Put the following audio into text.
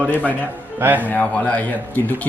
ได้ใบเนี้ย ไป ไม่เอาพอแล้วไอ้เหี้ยกินทุกคลิป